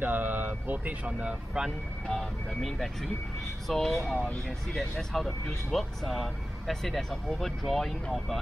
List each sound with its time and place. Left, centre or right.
0.0 s speech: right
2.0 s speech: centre